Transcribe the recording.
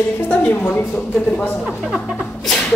Dije, está bien bonito, ¿qué te pasa?